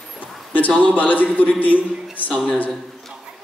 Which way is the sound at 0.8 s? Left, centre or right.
Left.